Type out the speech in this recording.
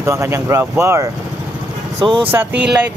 Ito ang kanyang grab bar. So sa taillight.